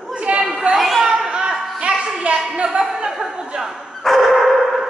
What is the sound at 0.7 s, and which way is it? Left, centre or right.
Chatter, centre.